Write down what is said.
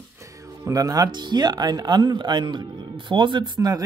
Und dann hat hier ein Vorsitzender